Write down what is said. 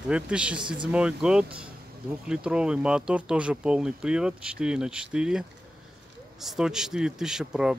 2007 год, двухлитровый мотор, тоже полный привод, 4 на 4, 104 тысячи.